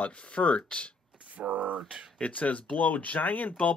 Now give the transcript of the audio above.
Furt. Furt. It says blow giant bubble.